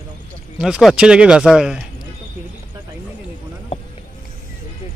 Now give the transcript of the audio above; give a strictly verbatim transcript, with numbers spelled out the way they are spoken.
मैं इसको अच्छी जगह घसा है।